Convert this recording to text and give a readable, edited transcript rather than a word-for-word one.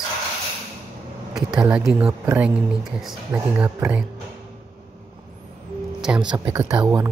Kita lagi ngeprank ini guys, lagi ngeprank. Jangan sampai ketahuan.